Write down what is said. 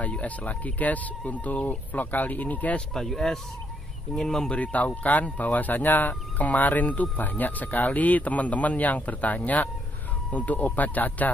Bayu S lagi guys. Untuk vlog kali ini guys, Bayu S ingin memberitahukan bahwasanya kemarin itu banyak sekali teman-teman yang bertanya untuk obat cacar.